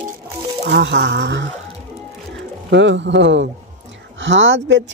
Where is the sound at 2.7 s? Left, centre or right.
Right.